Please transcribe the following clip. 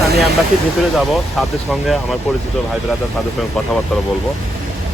আমি এম্বাসির ভিতরে যাব, তাদের সঙ্গে আমার পরিচিত ভাই ব্রাদার তাদের সঙ্গে কথাবার্তা বলবো।